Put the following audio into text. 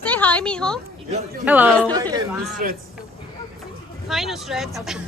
Say hi, Miho. Hello. Hi, Nusret.